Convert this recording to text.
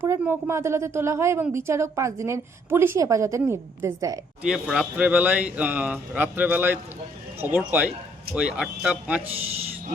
রামপুরহাট মহকুমা আদালতে তোলা হয় এবং বিচারক 5 দিনের পুলিশি হেফাজতের নির্দেশ দেয়। টিএফ রাত্রেবেলায় খবর পাই ওই 8টা 5।